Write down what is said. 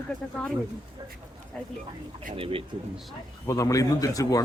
അപ്പോൾ നമ്മൾ ഇന്നും തിരിച്ചു പോവാണ്.